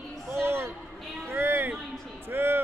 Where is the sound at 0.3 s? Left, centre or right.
Right.